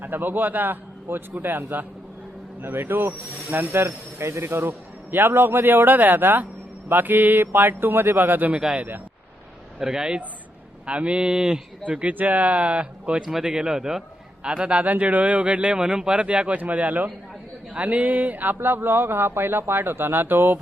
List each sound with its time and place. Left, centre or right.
0.0 s a man's voice: right
3.8 s a man's voice: right
9.7 s speech: centre
11.9 s a man's voice: right
14.8 s a man's voice: right